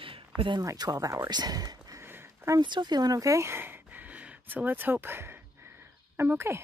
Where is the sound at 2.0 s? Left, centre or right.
Right.